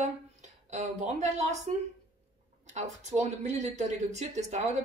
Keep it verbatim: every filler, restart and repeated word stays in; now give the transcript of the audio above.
Äh, warm werden lassen. Auf zweihundert Milliliter reduziert, das dauert ein